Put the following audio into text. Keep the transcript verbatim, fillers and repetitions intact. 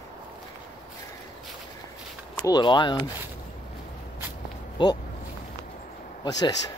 Cool little island. Whoa, what's this?